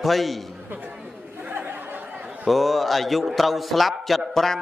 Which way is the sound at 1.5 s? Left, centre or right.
Right.